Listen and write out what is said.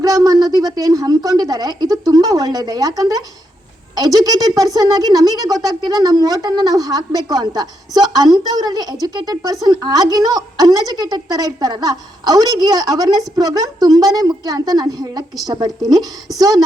Program ಅನ್ನೋದು ಇವತ್ತೇನು ಹಮ್ಮಿಕೊಂಡಿದ್ದಾರೆ, ಇದು ತುಂಬಾ ಒಳ್ಳೇದೆ. ಯಾಕಂದ್ರೆ ಎಜುಕೇಟೆಡ್ ಪರ್ಸನ್ ಆಗಿ ನಮಗೆ ಗೊತ್ತಾಗ್ತಿಲ್ಲ ನಮ್ಮ ಓಟನ್ನು ನಾವು ಹಾಕಬೇಕು ಅಂತ. ಸೊ ಅಂಥವ್ರಲ್ಲಿ ಎಜುಕೇಟೆಡ್ ಪರ್ಸನ್ ಆಗಿನೂ ಅನ್ಎಜುಕೇಟೆಡ್ ಥರ ಇರ್ತಾರಲ್ಲ, ಅವರಿಗೆ ಅವೇರ್ನೆಸ್ ಪ್ರೋಗ್ರಾಮ್ ತುಂಬಾನೇ ಮುಖ್ಯ ಅಂತ ನಾನು ಹೇಳಕ್ಕೆ ಇಷ್ಟಪಡ್ತೀನಿ. ಸೊ.